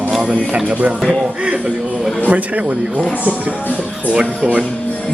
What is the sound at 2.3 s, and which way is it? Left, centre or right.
Speech, right.